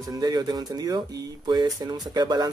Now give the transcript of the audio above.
Encender, yo lo tengo encendido y pues tenemos acá el balance.